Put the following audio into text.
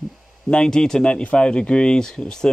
90 to 95 degrees. It was